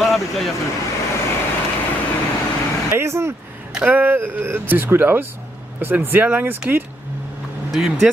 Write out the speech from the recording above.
Habe ich gleich erfüllt. Eisen, sieht gut aus. Das ist ein sehr langes Glied. 7. Der